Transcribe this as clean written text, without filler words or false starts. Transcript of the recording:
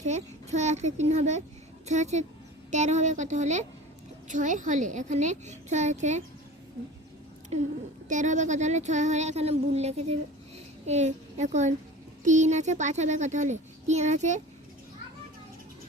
6 আছে 3 হবে, 6 আছে 13 হবে কত হলে? 6 হলে। এখানে 6 আছে 13 হবে কত হলে? 6 হলে। এখানে ভুল লিখেছে। এখন 3 আছে 5 হবে কত হলে? 3 আছে।